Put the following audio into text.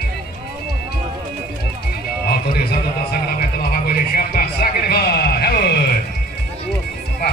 Autorizado, dançando na aberta, não vai deixar passar que ele vai. É.